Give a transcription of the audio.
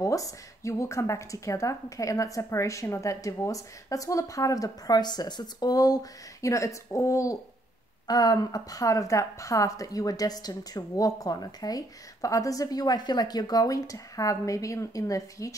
You will come back together, okay? And that separation or that divorce, that's all a part of the process. It's all, you know, it's all a part of that path that you were destined to walk on, okay? For others of you, I feel like you're going to have maybe in the future,